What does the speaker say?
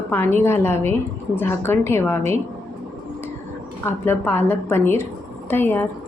पाणी घालावे, झाकण ठेवावे. आपलं पालक पनीर तयार.